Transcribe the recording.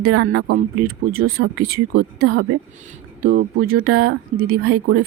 রান্না কমপ্লিট, পুজো সব কিছুই করতে হবে। তো পুজোটা দিদিভাই করে।